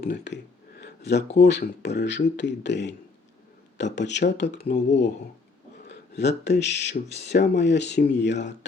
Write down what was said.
За кожен пережитий день та початок нового, за те, що вся моя сім'я.